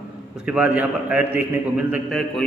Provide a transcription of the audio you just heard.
उसके बाद यहाँ पर ऐड देखने को मिल सकता है, कोई।